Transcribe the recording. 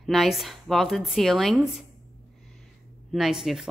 Nice vaulted ceilings. Nice new floor.